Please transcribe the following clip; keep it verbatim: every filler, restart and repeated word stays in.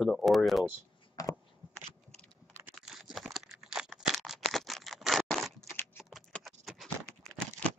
For the Orioles.